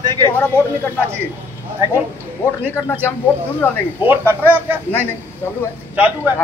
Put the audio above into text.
देंगे। हमारा वोट नहीं कटना चाहिए, वोट नहीं कटना चाहिए, हम वोट जरूर डालेंगे। वोट कट रहे हैं आपका? नहीं, चालू है। चालू है।